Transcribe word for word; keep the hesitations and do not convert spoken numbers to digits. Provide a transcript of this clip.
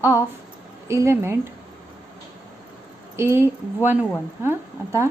Of element A one one. हां, आता.